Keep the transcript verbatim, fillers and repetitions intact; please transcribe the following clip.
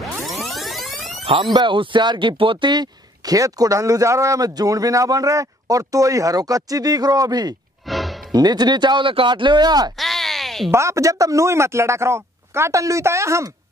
हम बे होशियार की पोती खेत को ढंलू जा रहा है, मैं जून भी ना बन रहे और तो ही हरो कच्ची दिख रहो अभी। नीच नीच आओ तो काट ले यार। बाप जब तुम नू ही मत लड़ा करो, काटन लुई आया हम।